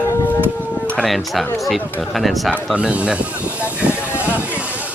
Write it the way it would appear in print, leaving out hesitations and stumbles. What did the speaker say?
ຄະແນນ 3 ຕໍ່ 1 ເດີ.